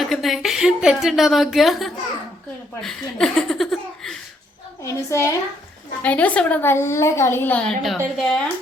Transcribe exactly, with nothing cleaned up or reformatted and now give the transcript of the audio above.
തെറ്റുണ്ടോ നോക്കുക. അനൂസ് ഇവിടെ നല്ല കളിയിലാണ് കേട്ടോ.